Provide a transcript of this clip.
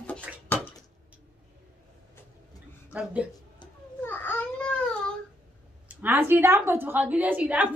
Qabde. Haa sii dhaabbatu haa gilee sii dhaabbatu.